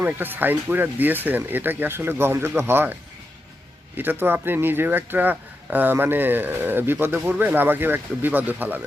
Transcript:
একটা সাইন করে দিয়েছেন, এটা কি আসলে গ্রহণযোগ্য হয়? এটা তো আপনি নিজেও একটা মানে বিপদে পড়বেন, আমাকেও একটা বিপদে ফেলাবেন।